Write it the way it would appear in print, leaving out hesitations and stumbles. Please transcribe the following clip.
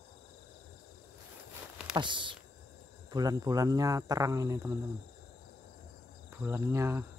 Pas bulan-bulannya terang ini teman-teman. Bulannya.